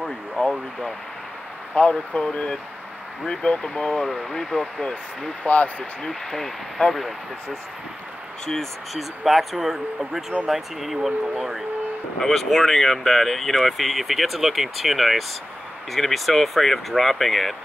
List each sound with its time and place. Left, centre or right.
0.4 s speech: left
1.8 s speech: left; by 5.3 s centre
5.4 s speech: left
6.0 s speech: centre
8.9 s speech: centre
12.2 s speech: centre